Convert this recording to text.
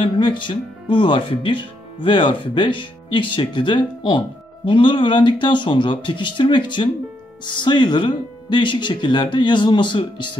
Öğrenebilmek için I harfi 1, V harfi 5, X şekli de 10. Bunları öğrendikten sonra pekiştirmek için sayıları değişik şekillerde yazılması istenir.